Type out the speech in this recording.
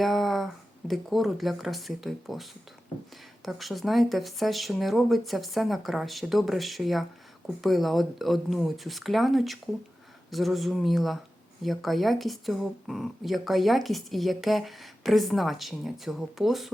Декору, для краси той посуд. Так що, знаєте, все, що не робиться, все на краще. Добре, що я купила одну цю скляночку, зрозуміла, яка якість і яке призначення цього посуду.